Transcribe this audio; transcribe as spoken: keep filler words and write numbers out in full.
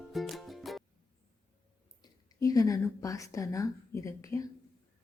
ಈಗ ನಾನು ಪಾಸ್ತಾನ ಇದಕ್ಕೆ.